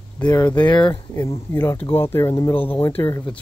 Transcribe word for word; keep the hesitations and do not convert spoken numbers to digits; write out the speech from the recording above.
They're there, and you don't have to go out there in the middle of the winter if it's